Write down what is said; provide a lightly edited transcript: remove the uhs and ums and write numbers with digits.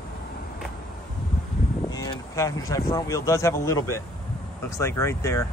And passenger side front wheel does have a little bit. Looks like right there.